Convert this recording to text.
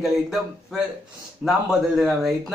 एकदम फिर नाम बदल देना भाई, इतना।